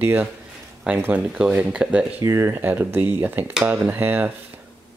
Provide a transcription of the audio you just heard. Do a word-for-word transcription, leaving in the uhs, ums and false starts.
Idea. I'm going to go ahead and cut that here out of the, I think, five and a half.